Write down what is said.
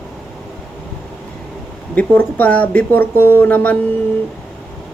Before ko naman.